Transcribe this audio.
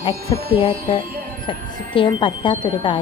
Accept ചെയ്യാൻ പറ്റാത്തൊരു.